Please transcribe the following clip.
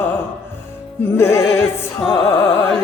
내.